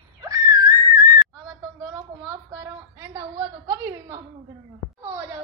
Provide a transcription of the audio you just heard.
अब मैं तुम दोनों को माफ कर रहा हूँ, आइंदा हुआ तो कभी भी माफ नहीं करूँगा। हो जाओ।